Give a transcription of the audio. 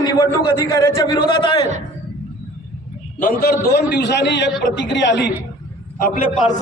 निवडणूक अधिकाऱ्याच्या विरोधात आहेत. नंतर 2 दिवसांनी एक प्रतिक्रिया आली. आपले पार्षद.